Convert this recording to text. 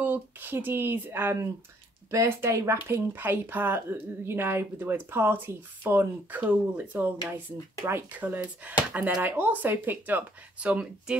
Kiddies birthday wrapping paper, you know, with the words party, fun, cool. It's all nice and bright colours. And then I also picked up some